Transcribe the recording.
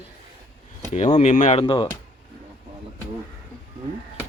ఏమో మీ అమ్మాయి ఆడుందో.